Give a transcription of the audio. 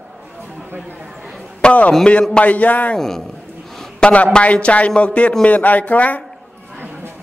បើមាន3យ៉ាង ប៉ុន្តែបែងចែកមកទៀតមានអីខ្លះ?